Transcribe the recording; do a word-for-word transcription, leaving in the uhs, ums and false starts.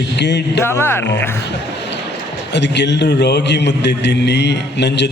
ಡಮರ್. ಅದಕ್ಕೆಲ್ಲರೂ ರಾಗಿ ಮುದ್ದೆ ತಿನ್ನಿ ನನ್ನ ಜೊತೆ.